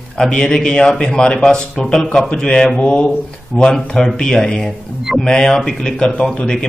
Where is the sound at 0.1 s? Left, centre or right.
Centre.